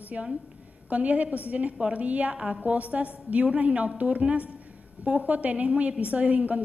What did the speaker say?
Con 10 deposiciones por día, acuosas, diurnas y nocturnas, pujo, tenesmo y episodios de incontinencia.